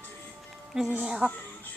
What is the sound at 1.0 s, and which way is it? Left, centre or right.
Speech, centre.